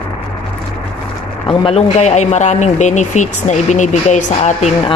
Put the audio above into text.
Ang malunggay ay maraming benefits na ibinibigay sa ating